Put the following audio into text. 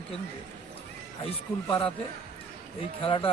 কেন্দ্রে high school পাড়াতে এই খেলাটা।